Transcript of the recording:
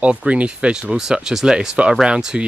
of green leafy vegetables such as lettuce for around 2